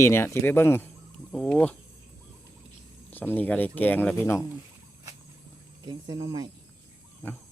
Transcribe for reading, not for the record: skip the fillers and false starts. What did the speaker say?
เนี่ยที่ไปเบิ้งโอ้ สำนีก็ได้แกงแล้วพี่น้อง แกงเส้นหน่อไม้ เอา